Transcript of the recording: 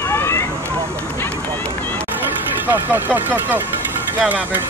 Coach, coach, coach, coach, coach. Sideline, baby.